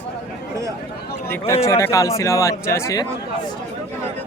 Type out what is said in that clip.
দেখতে পাচ্ছ একটা কালশিরা বাচ্চা আছে।